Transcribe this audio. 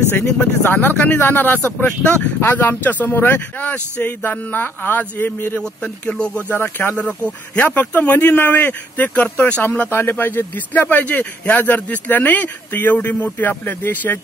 सैनिक मध्ये जाणार का नाही जाणार असा प्रश्न आज आमच्या समोर आहे. या शहीदांना आज ये मेरे वतन के लोगो जरा ख्याल रखो, ह्या फक्त म्हणी नव्हे, ते कर्तव्य अंमलात आले पाहिजे, दिसल्या पाहिजे. ह्या जर दिसल्या नाही तर एवढी मोठी आपल्या देशाची.